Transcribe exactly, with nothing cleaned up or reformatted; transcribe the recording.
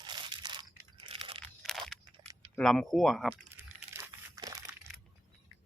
ลำขั้วครับ